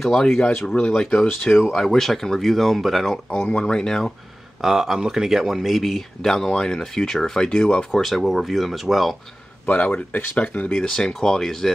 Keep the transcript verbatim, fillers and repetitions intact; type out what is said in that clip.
A lot of you guys would really like those too. I wish I can review them, but I don't own one right now. Uh, I'm looking to get one maybe down the line in the future. If I do, of course, I will review them as well. But I would expect them to be the same quality as this.